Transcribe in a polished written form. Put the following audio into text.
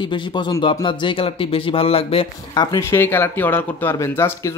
বেশি পছন্দ, আপনার যে কালারটি বেশি ভালো লাগবে আপনি সেই কালারটি অর্ডার করতে পারবেন। জাস্ট কিছু।